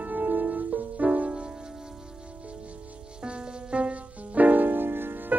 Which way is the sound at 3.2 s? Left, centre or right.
Right.